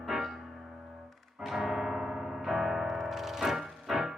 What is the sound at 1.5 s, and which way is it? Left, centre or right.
Music, centre.